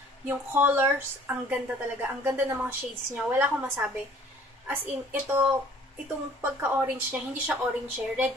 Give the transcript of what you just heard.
Yung colors, ang ganda talaga. Ang ganda ng mga shades niya. Wala akong masabi. As in, itong pagka-orange niya, hindi siya orange eh. Red.